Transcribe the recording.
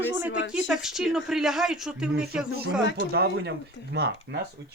Вони такі так щільно прилягають, що ти в них як глуха. Шумоподавленням. Ма, нас.